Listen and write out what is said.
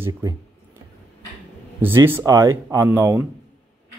Basically, this I unknown.